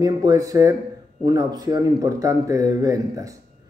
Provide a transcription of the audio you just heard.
También puede ser una opción importante de ventas.